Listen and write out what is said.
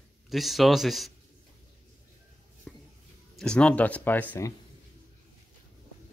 This sauce is not that spicy.